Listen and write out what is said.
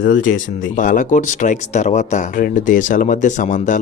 విడుదల చేసింది. బాలాకోట్ స్ట్రైక్స్ తర్వాత రెండు దేశాల మధ్య సంబంధాలు.